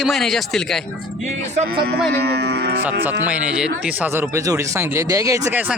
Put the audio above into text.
महिन्याचे असतील काय? ही 7-7 महिने. 7-7 महिन्याचे, 30,000 रुपये जोडीचे सांगितले. द्या घ्यायचं काय सांग.